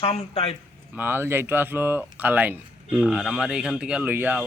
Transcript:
মাল যাইতো আসলো কালাইন, আর আমার এইখান থেকে লইয়া।